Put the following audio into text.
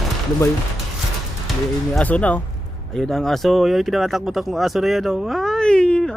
Ano ba yun? May aso na oh. Ayun ang aso. Ayun, kinakatakot akong aso na yan oh. Ay!